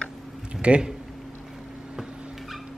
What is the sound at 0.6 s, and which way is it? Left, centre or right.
Speech, right.